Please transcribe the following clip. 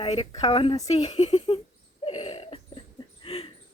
Direct ખાવાના છે.